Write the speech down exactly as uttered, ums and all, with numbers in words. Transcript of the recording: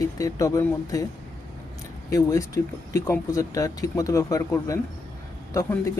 টবের মধ্যে এই ওয়েস্ট ডিকম্পোজারটা ঠিকমতো ব্যবহার করবেন, তখন দেখবেন।